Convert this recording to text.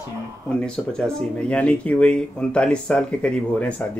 में। 1985 में, यानी कि वही 39 साल के करीब हो रहे हैं शादी।